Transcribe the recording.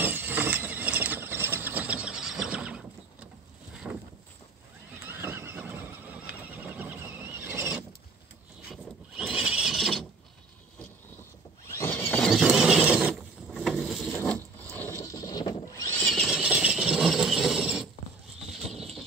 (no speech)